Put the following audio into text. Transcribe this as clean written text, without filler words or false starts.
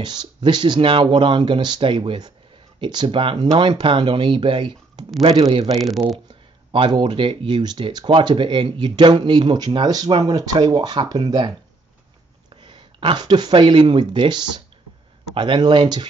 This is now what I'm going to stay with. It's about £9 on eBay, readily available. I've ordered it, used it. It's quite a bit in. You don't need much. And now this is where I'm going to tell you what happened then. After failing with this, I then learnt a